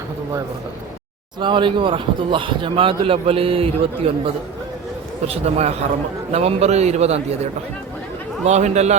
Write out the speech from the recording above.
വറഹ്മത്തുള്ളാഹി വബറകാതുഹു. അസ്സലാമു അലൈക്കും വറഹ്മത്തുള്ളാഹി. ജമാഅത്തുൽ അവ്വൽ 29, പരിശുദ്ധമായ ഹറം, നവംബർ 20-ാം തീയതി കേട്ടോ. അള്ളാഹുവിന്റെ എല്ലാ